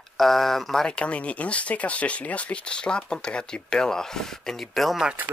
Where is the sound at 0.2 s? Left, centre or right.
Centre.